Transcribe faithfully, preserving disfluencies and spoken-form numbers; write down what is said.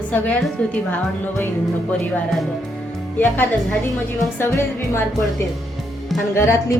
सगळ्यालाच होती भावांनो, बहिणींनो, परिवाराला. एखादं झाली म्हणजे मग सगळेच बिमार पडते आणि घरातली.